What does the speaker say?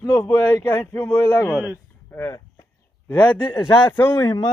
Novo boi aí que a gente filmou ele agora. Isso, é. Já são irmãos.